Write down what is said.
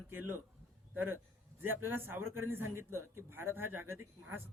केलं तर जे आपल्याला सावरकरांनी सांगितलं की भारत हा जागतिक महासत्ता.